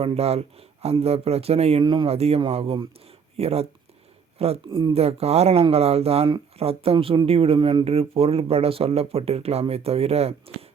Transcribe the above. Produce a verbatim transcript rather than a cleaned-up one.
கொண்டால் அந்த பிரச்சனை இன்னும் அதிகமாகும். இந்த காரணங்களால் தான் ரத்தம் சுண்டிவிடும் என்று பொருள்பட சொல்லப்பட்டிருக்கலாமே தவிர.